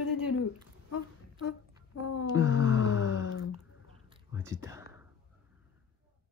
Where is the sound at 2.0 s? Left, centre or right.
Left.